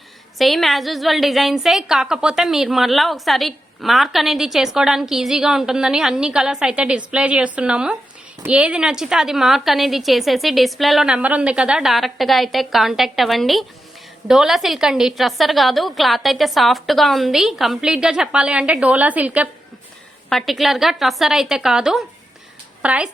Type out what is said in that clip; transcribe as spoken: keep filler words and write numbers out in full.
Same as usual డిజైన్సే, కాకపోతే మీరు మళ్ళీ ఒకసారి మార్క్ అనేది చేసుకోవడానికి ఈజీగా ఉంటుందని అన్ని కలర్స్ అయితే డిస్ప్లే చేస్తున్నాము. ఏది నచ్చితే అది మార్క్ అనేది చేసేసి డిస్ప్లేలో నెంబర్ ఉంది కదా, డైరెక్ట్గా అయితే కాంటాక్ట్ అవ్వండి. డోలా సిల్క్ అండి, టస్సర్ కాదు. క్లాత్ అయితే సాఫ్ట్గా ఉంది. కంప్లీట్గా చెప్పాలి అంటే డోలా సిల్క్ పర్టికులర్గా, టస్సర్ అయితే కాదు. ప్రైస్.